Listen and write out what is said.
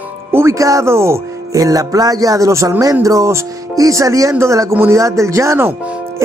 Ubicado en la playa de Los Almendros y saliendo de la comunidad del Llano.